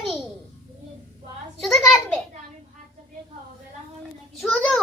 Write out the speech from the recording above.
শুধু কাটবে, শুধু।